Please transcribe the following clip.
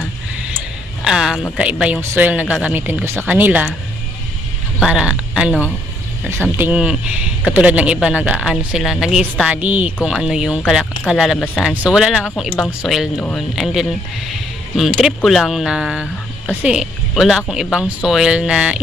Magkaiba yung soil na gagamitin ko sa kanila para ano, something katulad ng iba, nag-ano sila, nag-study kung ano yung kalalabasan. So wala lang akong ibang soil noon. And then trip ko lang na kasi wala akong ibang soil na.